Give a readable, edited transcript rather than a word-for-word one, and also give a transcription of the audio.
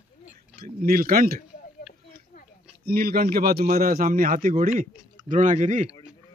नीलकंठ, नीलकंठ के बाद तुम्हारा सामने हाथी घोड़ी, द्रोणागिरी।